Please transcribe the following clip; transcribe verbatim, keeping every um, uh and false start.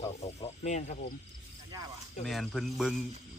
ตกเนาะ แม่นครับผม แม่นเพิ่นเบิ่ง